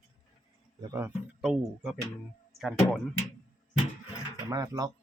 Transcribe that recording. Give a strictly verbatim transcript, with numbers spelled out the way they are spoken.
แล้วก็ตู้ก็เป็นกันฝน สามารถล็อก